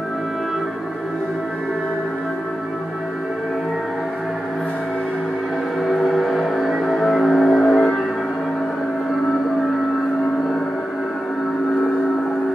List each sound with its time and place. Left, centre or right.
5.9 s music: centre